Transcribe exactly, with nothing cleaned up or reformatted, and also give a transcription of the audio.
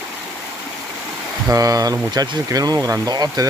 Uh, los muchachos que vienen uno grandote.